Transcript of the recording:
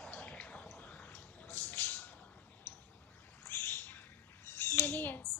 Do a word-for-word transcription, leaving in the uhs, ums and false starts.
It is.